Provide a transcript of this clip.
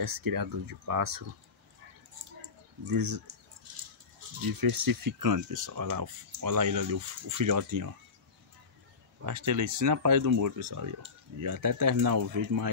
Esse criador de pássaro diversificando, pessoal. Olha lá ele ali, o filhotinho, ó. Basta ele assim na parede do muro, pessoal, ali, ó. E até terminar o vídeo, mas.